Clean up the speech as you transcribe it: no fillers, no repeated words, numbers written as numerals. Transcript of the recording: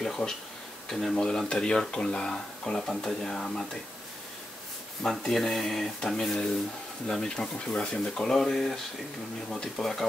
Reflejos que en el modelo anterior con la pantalla mate. Mantiene también la misma configuración de colores, el mismo tipo de acabado.